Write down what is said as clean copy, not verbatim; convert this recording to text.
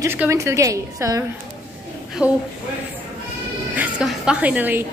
Just go into the gate, so oh, let's go finally.